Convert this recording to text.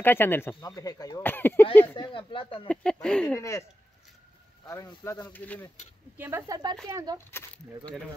Cacha, Nelson. No, hombre, se cayó. Vaya, tengan plátano. Vaya, tilines. Agarren el plátano, tilines. ¿Quién va a estar parqueando?